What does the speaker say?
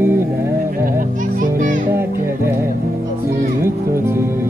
ならそれだけでずっとずっ。